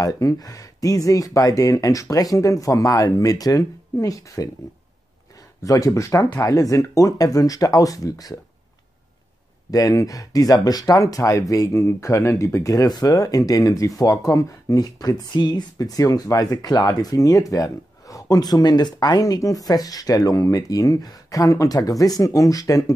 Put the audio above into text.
Die sich bei den entsprechenden formalen Mitteln nicht finden. Solche Bestandteile sind unerwünschte Auswüchse. Denn dieser Bestandteil wegen können die Begriffe, in denen sie vorkommen, nicht präzis bzw. klar definiert werden. Und zumindest einigen Feststellungen mit ihnen kann unter gewissen Umständen